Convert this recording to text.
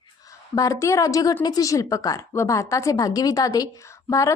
भारतीय राज्यघटनेचे शिल्पकार व भारताचे भाग्यविधाते भारत.